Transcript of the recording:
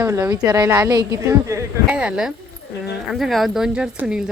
म्हणलं विचारायला आले की तुम्ही काय झालं, आमच्या गावात दोन चार सुनील.